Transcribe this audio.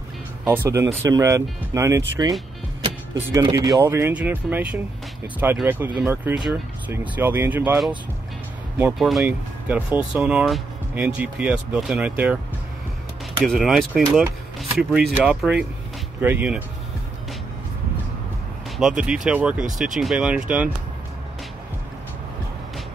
Also done the Simrad 9-inch screen. This is going to give you all of your engine information. It's tied directly to the Mercruiser, so you can see all the engine vitals. More importantly, got a full sonar and GPS built in right there. Gives it a nice clean look, super easy to operate, great unit. Love the detail work of the stitching Bayliner's done.